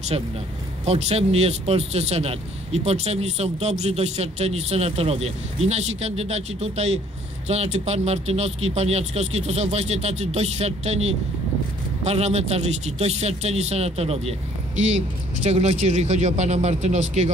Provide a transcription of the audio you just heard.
Potrzebna. Potrzebny jest w Polsce Senat i potrzebni są dobrzy, doświadczeni senatorowie. I nasi kandydaci tutaj, to znaczy pan Martynowski i pan Jackowski, to są właśnie tacy doświadczeni parlamentarzyści, doświadczeni senatorowie. I w szczególności jeżeli chodzi o pana Martynowskiego,